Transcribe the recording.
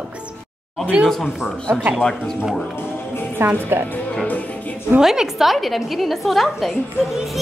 I'll do this one first, since you like this board. Sounds good. Okay. Well, I'm excited. I'm getting a sold out thing.